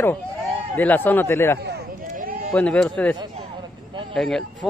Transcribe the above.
De la zona hotelera. Pueden ver ustedes en el fondo.